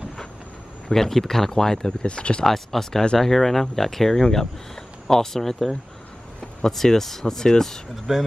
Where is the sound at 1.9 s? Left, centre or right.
Left.